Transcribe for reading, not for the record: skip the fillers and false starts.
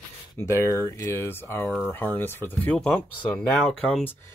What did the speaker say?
There is our harness for the fuel pump. So now comes